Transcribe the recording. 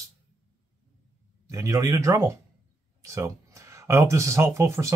And you don't need a Dremel. So I hope this is helpful for some.